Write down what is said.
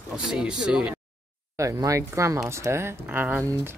I'll see you soon. So my grandma's here and